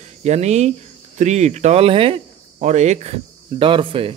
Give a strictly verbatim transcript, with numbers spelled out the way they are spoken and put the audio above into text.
यानी three toll है और एक ड्वार्फ है।